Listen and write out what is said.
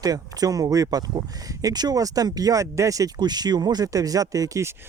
В цьому випадку. Якщо у вас там 5-10 кущів, можете взяти якісь.